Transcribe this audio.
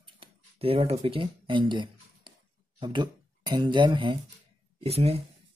13वां topic है enzyme. अब जो एंजाइम है इसमें